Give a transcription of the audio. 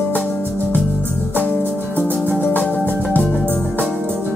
(no speech)